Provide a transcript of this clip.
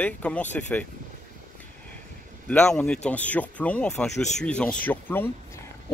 Comment c'est fait? Là, on est en surplomb, enfin je suis en surplomb.